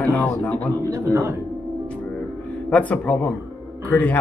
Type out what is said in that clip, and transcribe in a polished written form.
Know on that one. You never know. Yeah. That's the problem. Kriti.